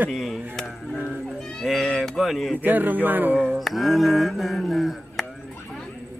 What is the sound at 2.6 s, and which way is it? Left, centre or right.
Speech, right.